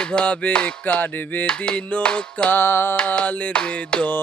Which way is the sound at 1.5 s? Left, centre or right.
Left.